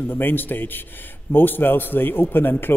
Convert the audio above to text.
The main stage. Most valves, they open and close.